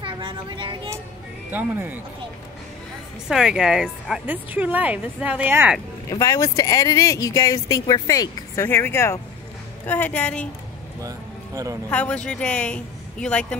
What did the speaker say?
I run over there again? Dominic. Okay. Sorry, guys. This is true life. This is how they act. If I was to edit it, you guys think we're fake. So here we go. Go ahead, Daddy. What? I don't know. How was your day? You like the